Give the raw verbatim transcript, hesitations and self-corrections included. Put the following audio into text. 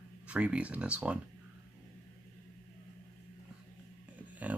Freebies in this one. And